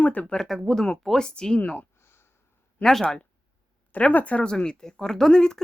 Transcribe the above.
Ми тепер так будемо постійно. На жаль, треба це розуміти. Кордони відкриті.